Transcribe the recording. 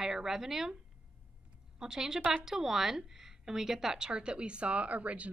Higher revenue. I'll change it back to 1, and we get that chart that we saw originally.